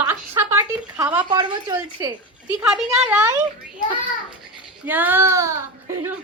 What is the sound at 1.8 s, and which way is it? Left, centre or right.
A woman's voice, centre.